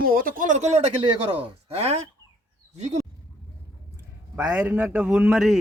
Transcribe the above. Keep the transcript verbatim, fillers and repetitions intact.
ও তো কলার কলারটা খেলে করস, হ্যাঁ? বাইরে না একটা ফোন মারি।